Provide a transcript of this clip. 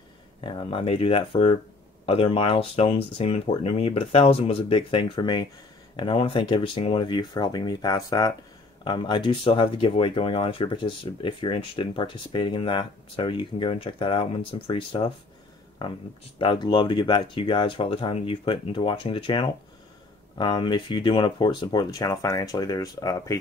I may do that for other milestones that seem important to me, but 1,000 was a big thing for me, and I want to thank every single one of you for helping me pass that. I do still have the giveaway going on if you're interested in participating in that, so you can go and check that out and win some free stuff. I would love to get back to you guys for all the time that you've put into watching the channel. If you do want to support the channel financially, there's